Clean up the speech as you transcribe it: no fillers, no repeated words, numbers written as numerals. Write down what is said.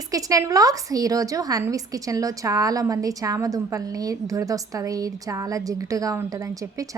Kitchen and vlogs. ఈరోజు హన్వీస్ కిచెన్లో చాలామంది చామదుంపల్ని దురదొస్తుంది, ఇది చాలా జిగుటుగా ఉంటుందని చెప్పి.